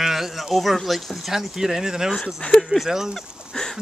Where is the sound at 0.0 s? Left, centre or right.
Centre.